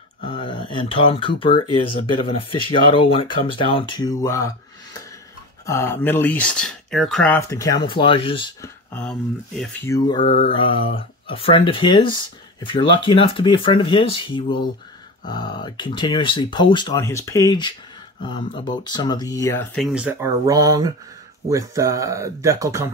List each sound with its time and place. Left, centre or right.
0.2 s speech: centre
2.2 s mantra: centre
5.7 s speech: centre
8.9 s mantra: centre
15.2 s speech: centre